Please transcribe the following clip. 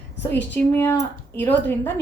So ಇಶ್ಚಿಮಿಯಾ ಇರೋದ್ರಿಂದ.